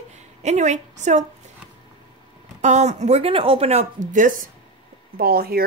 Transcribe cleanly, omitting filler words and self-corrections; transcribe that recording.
Anyway, so we're going to open up this ball here.